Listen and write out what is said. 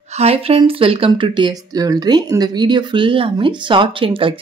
Hi friends, welcome to TS Jewellery. இந்த video ஃபுல்லாமே short chain collection.